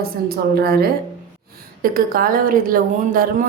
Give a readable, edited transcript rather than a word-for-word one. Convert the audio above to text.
சொல்கிறாரு. இதுக்கு காலவர் இதில் உன் தர்மம்.